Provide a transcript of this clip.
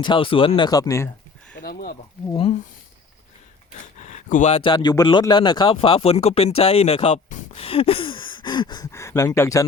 ชาวสวนนะครับเนี่ย เป็นเอาเมื่อบ่ โอ้ ครูบาอาจารย์อยู่บนรถแล้วนะครับ ฟ้าฝนก็เป็นใจนะครับ หลังจากฉัน